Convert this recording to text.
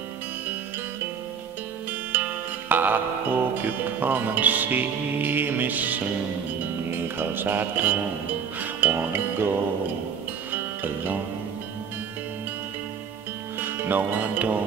I hope you come and see me soon, 'cause I don't wanna go alone. No, I don't.